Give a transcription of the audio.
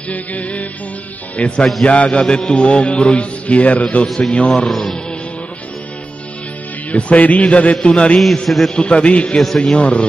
Esa llaga de tu hombro izquierdo, Señor. Esa herida de tu nariz y de tu tabique, Señor.